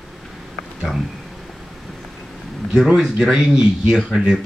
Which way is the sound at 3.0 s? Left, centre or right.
Centre.